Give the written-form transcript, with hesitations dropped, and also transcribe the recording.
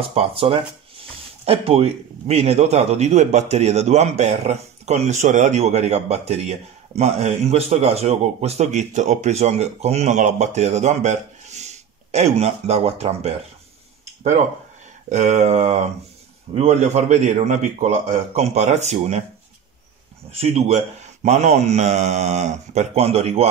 Spazzole, e poi viene dotato di due batterie da 2 ampere con il suo relativo caricabatterie. Ma in questo caso io con questo kit ho preso anche con una con la batteria da 2 ampere e una da 4 ampere. Però vi voglio far vedere una piccola comparazione sui due, ma non per quanto riguarda.